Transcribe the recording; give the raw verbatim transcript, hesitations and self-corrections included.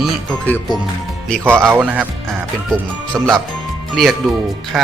นี้ก็คือปุ่ม Recall Out นะครับอ่าเป็นปุ่มสำหรับเรียกดูค่า